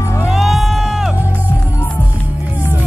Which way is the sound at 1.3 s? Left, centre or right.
Left.